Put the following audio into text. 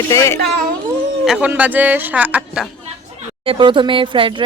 এখন বাজে 8টা। প্রথমে ফ্রাইড।